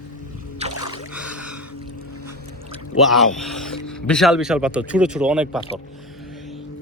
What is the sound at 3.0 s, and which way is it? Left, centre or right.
Speech, centre.